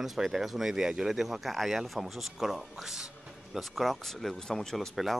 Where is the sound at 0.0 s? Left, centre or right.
Centre.